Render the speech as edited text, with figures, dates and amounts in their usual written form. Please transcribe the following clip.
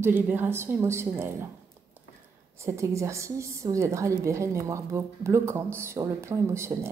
De libération émotionnelle. Cet exercice vous aidera à libérer une mémoire bloquante sur le plan émotionnel.